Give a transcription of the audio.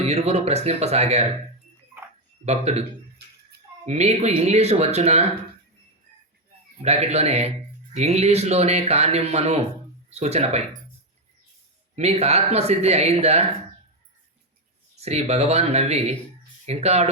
ఇరువురు ప్రశ్నింపసాగారు. భక్తుడు: మీకు ఇంగ్లీషు వచ్చునా? బ్రాకెట్లోనే ఇంగ్లీషులోనే కానిమ్మను సూచనపై. మీకు ఆత్మసిద్ధి అయిందా? శ్రీ భగవాన్ నవ్వి, ఇంకా.